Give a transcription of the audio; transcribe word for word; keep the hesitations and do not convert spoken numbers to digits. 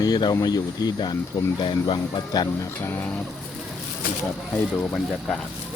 นี้เรามาอยู่ที่ด่านพรมแดนวังประจันนะครับ นะครับ ให้ดูบรรยากาศ